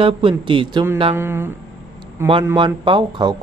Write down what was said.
ၼႂ်းပိုၼ်ႉတီႈ ၸုမ်းၼၢင်းမွၼ်းမွၼ်းပဝ်းၶဝ်